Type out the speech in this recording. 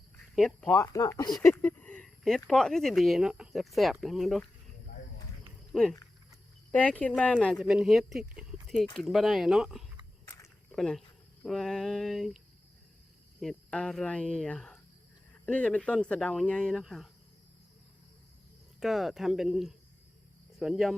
เห็ดเผาะเนาะ เห็ดเผาะก็สิดีเนาะ แซ่บๆ นะมึงดู นี่ แต่คิดว่าน่าจะเป็นเห็ดที่กินบ่ได้อะเนาะ พุ่นน่ะ ว้าย เห็ดอะไรอ่ะ อันนี้จะเป็นต้นสะเดาใหญ่นะคะ ก็ทำเป็นสวนหย่อม